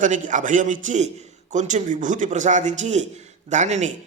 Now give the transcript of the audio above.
అతనికి అభయమిచ్చి కొంచెం విభూతి ప్రసాదించి దానిని.